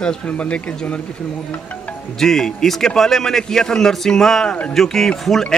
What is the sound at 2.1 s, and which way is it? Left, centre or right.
A man's voice, centre.